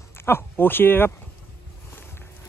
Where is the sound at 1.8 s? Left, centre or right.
Left.